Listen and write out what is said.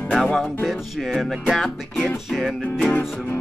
Now I'm bitching, I got the itching to do some.